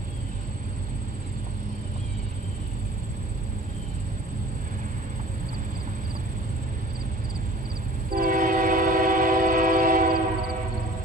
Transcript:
(no speech)